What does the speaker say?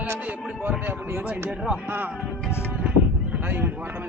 எப்படி போறது அப்படின்னு யோசிச்சுட்டு இவன் போறதெல்லாம்.